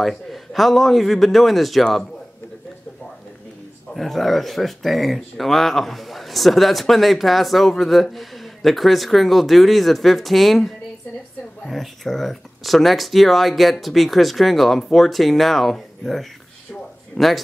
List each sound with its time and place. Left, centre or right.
0.0 s speech: centre
3.9 s speech: centre
17.2 s a man's voice: centre